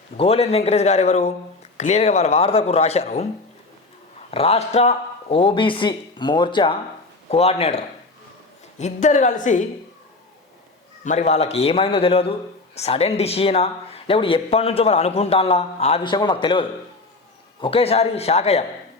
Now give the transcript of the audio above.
Golem Venkatesh గారు ఎవరు? క్లియర్గా వాళ్ళ వార్తకు రాశారు. రాష్ట్ర ఓబీసీ మోర్చా కోఆర్డినేటర్. ఇద్దరు కలిసి మరి వాళ్ళకి ఏమైందో తెలియదు, సడన్ డిసిషనా లేకపోతే ఎప్పటి నుంచో వాళ్ళు అనుకుంటానా ఆ విషయం కూడా మాకు తెలియదు. ఒకేసారి షాక్ అయ్యాం.